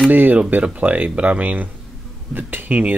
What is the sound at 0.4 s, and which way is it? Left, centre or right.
Speech, right.